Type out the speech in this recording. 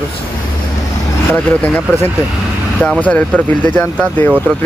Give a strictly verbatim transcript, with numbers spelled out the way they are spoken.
Para que lo tengan presente. Ya vamos a ver el perfil de llanta de otro.